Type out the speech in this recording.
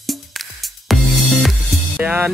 Ayan.